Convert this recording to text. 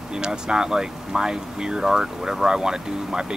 You know, it's not like my weird art or whatever I want to do, my big